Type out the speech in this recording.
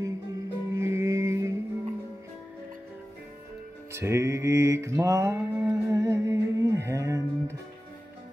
Take my hand.